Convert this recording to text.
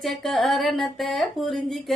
காரணத்தை புரிஞ்சிக்க.